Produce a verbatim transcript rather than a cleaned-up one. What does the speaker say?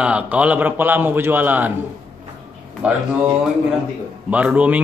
Kau lah berapa lama berjualan? Baru dua minggu dah. Baru dua minggu.